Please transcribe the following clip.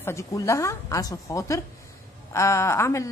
دي كلها عشان خاطر اعمل.